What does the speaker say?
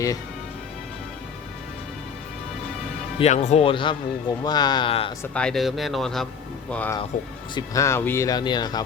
อย่างโหดครับผมว่าสไตล์เดิมแน่นอนครับว่า65 วิแล้วเนี่ยครับ